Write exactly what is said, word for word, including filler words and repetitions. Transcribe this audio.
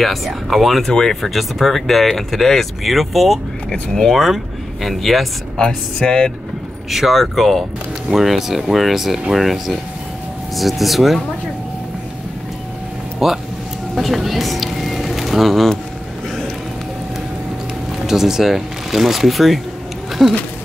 Yes, yeah. I wanted to wait for just the perfect day, and today is beautiful, it's warm, and yes, I said charcoal. Where is it? Where is it? Where is it? Is it this way? How much are these? What? How much are these? I don't know. It doesn't say. They must be free.